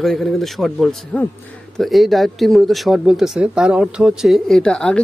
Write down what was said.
এখানে কিন্তু শর্ট বলছে। হ্যাঁ, তো এই ডায়োডটি মূলত শর্ট বলতেছে, তার অর্থ হচ্ছে এটা আগে।